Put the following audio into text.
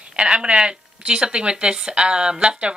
And I'm going to do something with this leftover.